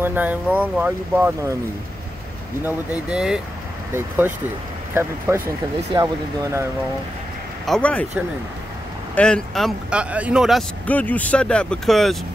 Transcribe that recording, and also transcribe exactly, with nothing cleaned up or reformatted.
Nothing wrong. Why are you bothering me? You know what they did? They pushed it. Kept it pushing because they see I wasn't doing nothing wrong. All right. Chilling. And I'm, I, you know, that's good you said that because.